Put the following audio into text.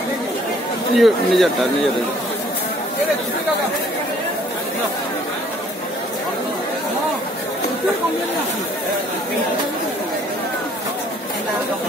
ନିଜରଟା, ନିଜରଟା।